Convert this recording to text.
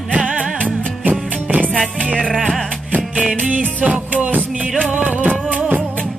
De esa tierra que mis ojos miró.